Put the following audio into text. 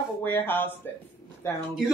Have a warehouse that's down.